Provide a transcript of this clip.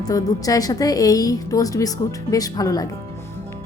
তো দুধ চায়ের সাথে এই টোস্ট বিস্কুট বেশ ভালো লাগে।